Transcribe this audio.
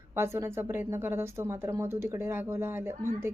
वाचवण्याचा प्रयत्न करत असतो. मात्र मधू तिकडे राघवला आल्या म्हणते.